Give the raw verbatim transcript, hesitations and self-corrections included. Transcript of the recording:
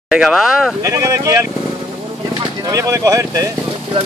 Venga, va. Tiene que ver aquí alguien. No voy a poder cogerte, ¿eh?